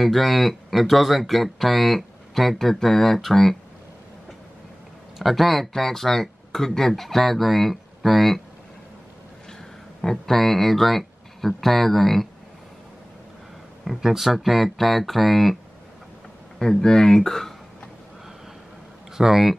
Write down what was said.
It doesn't get I can't. So.